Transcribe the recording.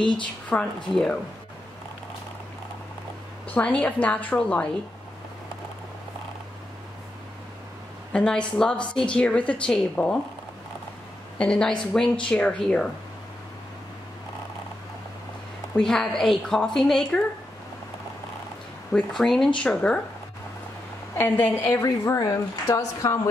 Beachfront view. Plenty of natural light. A nice love seat here with a table and a nice wing chair here. We have a coffee maker with cream and sugar, and then every room does come with